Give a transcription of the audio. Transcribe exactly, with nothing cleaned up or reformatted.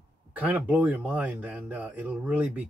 Kind of blow your mind, and uh, it'll really be